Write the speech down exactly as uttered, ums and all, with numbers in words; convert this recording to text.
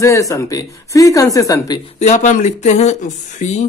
पे, फी कंसेशन पे। तो यहाँ पर हम लिखते हैं फी।